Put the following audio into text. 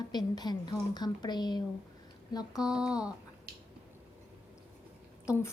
เป็นแผ่นทองคำเปลว แล้วก็ ตรง